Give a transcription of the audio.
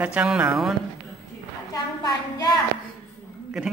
Kacang naon? Kacang panjang.